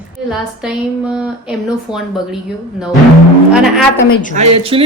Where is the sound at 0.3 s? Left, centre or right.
Centre.